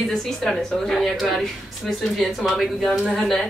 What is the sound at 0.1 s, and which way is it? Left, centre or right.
Speech, centre.